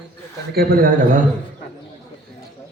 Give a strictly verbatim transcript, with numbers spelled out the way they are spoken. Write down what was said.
కందికేపల్లి కాదు కదా.